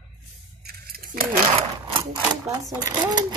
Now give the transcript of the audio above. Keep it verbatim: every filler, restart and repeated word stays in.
See, this is baso.